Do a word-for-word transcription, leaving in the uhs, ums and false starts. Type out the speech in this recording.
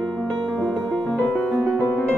(no speech)